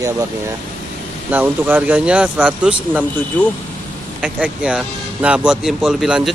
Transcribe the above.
Ya bang ya. Nah, untuk harganya 167 XX ya. Nah, buat info lebih lanjut.